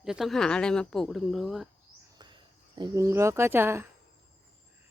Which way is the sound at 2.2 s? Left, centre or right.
Centre.